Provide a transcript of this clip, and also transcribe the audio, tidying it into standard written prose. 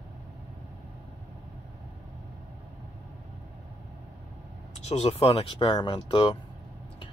This was a fun experiment, though.